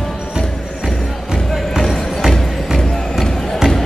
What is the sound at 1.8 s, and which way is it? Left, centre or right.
Music, centre.